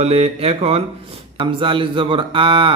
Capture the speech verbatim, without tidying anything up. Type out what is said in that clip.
এখন হামজা আলিফ জবর আ।